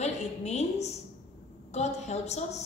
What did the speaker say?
It means God helps us.